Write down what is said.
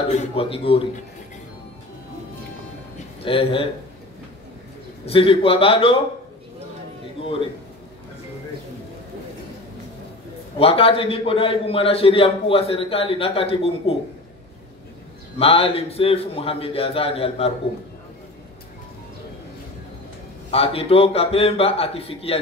Ilikuwa Kigori. Ehe, zilikuwa bado Kigori. Wakati niko naibu mwanasheria mkuu wa serikali na katibu mkuu Maalim Seif Mohamed Azani almarhum, akitoka Pemba akifikia.